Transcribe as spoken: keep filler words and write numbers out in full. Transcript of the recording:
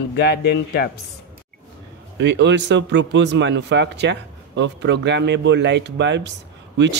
Garden taps. We also propose manufacture of programmable light bulbs which